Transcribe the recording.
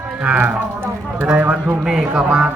จะได้วันพรุ่งนี้ก็มา